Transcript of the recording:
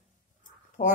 For.